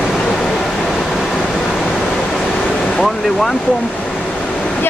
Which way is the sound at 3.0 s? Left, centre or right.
Centre.